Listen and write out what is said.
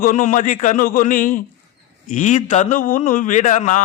మది కనుగొని ఈ తనువును విడనా.